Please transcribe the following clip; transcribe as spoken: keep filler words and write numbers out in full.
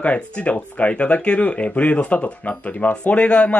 かい土でお使いいただける、えー、ブレードスタッドとなっております。これがま